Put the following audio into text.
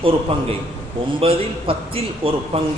ஒரு பங்கை, 9இல் 10இல் ஒரு பங்கை.